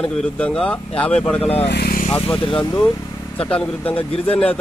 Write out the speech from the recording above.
విరుద్ధంగా 50 పడకల ఆసుపత్రి నందు చట్టానికి విరుద్ధంగా గిరిజన.